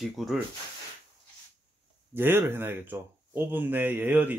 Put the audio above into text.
기구를 예열을 해놔야겠죠. 오븐 내 예열이.